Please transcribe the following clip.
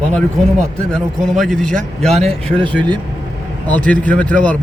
Bana bir konum attı. Ben o konuma gideceğim. Yani şöyle söyleyeyim. 6-7 kilometre var.